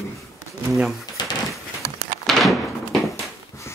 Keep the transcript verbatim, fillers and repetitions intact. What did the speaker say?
Mňam.